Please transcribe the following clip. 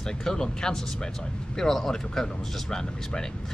So colon cancer spread, sorry. It'd be rather odd if your colon was just randomly spreading.